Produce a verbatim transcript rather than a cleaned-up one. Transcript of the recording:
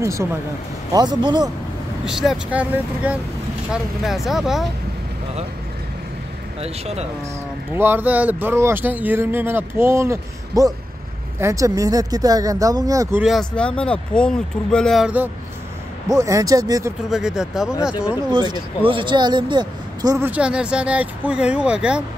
Ming so'm ekan. Hozir buni ishlab chiqarilib turgan nimasi bu? Aha. Ha, ishonamiz. Bularda hali bir boshdan erinmay mana polni bu ancha mehnat ketar ekanda bunga, ko'ryapsizlar, mana polni turbalarda bu ancha metr turba ketadi-da bunga, to'g'rimi? O'zi o'zicha hali endi to'rtburchak narsani aytib qo'ygan yo'q ekan.